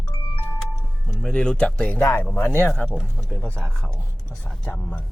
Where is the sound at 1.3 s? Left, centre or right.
Centre.